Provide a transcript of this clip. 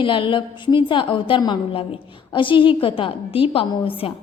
लक्ष्मीचा अवतार मानू लागले. अशी ही कथा दीप अमावस्या.